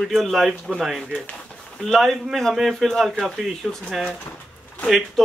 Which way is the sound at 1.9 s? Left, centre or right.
Centre.